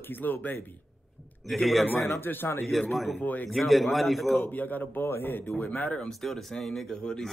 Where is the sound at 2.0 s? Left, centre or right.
Left.